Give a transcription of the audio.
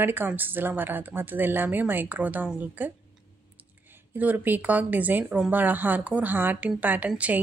முன்னாடி காமிச்சதெல்லாம் வராது, மற்றது எல்லாமே மைக்ரோ தான் உங்களுக்கு. இது ஒரு பீகாக் டிசைன், ரொம்ப அழகாக இருக்கும். ஒரு heart pattern chain.